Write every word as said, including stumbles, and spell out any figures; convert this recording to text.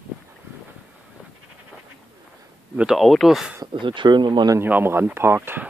Mit den Autos ist es schön, wenn man dann hier am Rand parkt.